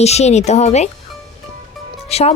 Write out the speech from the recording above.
মিশিয়ে নিতে হবে। সব।